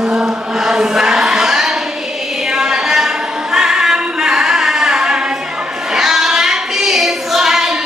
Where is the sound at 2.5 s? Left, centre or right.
Centre.